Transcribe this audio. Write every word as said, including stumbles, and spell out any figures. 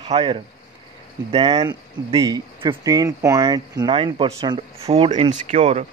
Higher than the fifteen point nine percent food insecure.